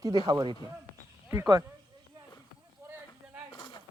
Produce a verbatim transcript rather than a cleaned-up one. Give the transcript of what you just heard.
কি দেখাবো রে? কি কয়?